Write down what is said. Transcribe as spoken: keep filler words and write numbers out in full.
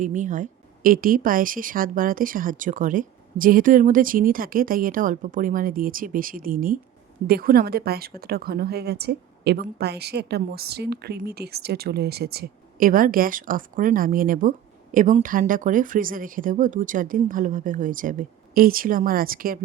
Creamy হয়। এটি পায়েসের স্বাদ বাড়াতে সাহায্য করে। যেহেতু এর মধ্যে চিনি থাকে, তাই এটা অল্প পরিমাণে দিয়েছি, বেশি দিইনি। দেখুন আমাদের পায়েস কতটা ঘন হয়ে গেছে এবং পায়েসে একটা মসৃণ ক্রিমি টেক্সচার চলে এসেছে। এবার গ্যাস অফ করে নামিয়ে নেব এবং ঠান্ডা করে ফ্রিজে রেখে দেবো, দু চার দিন ভালোভাবে হয়ে যাবে। এই ছিল আমার আজকের।